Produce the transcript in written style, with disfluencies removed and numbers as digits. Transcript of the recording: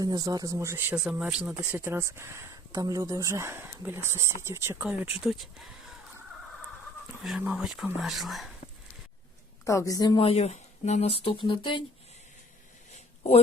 Не зараз, може, ще замерзну 10 разів. Там люди вже біля сусідів чекають, ждуть. Вже, мабуть, померзли. Так, знімаю на наступний день. Ой.